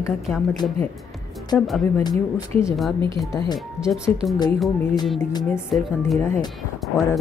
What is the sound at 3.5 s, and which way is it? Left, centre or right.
Speech, centre.